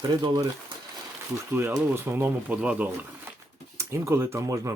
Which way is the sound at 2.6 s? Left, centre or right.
Right.